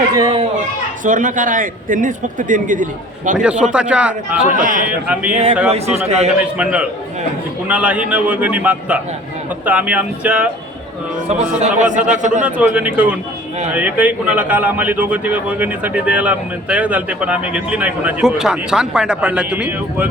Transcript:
जे स्वर्णकार आहेत त्यांनीच फक्त देणगी दिली. बाकी म्हणजे स्वतःच्या हे एक आम्ही सराफ सोनकार वैशिष्ट्य आहे. गणेश मंडळ हे कुणालाही न वर्गणी मागता फक्त आम्ही आमच्या सभासदाकडूनच वर्गणी करून एकही कुणाला, काल आम्हाला दोघं तिघं वर्गणीसाठी द्यायला तयार झाले, पण आम्ही घेतली नाही कुणाची खूप छान वर्गणी. छान पायंडा पडलाय तुम्ही. आणि.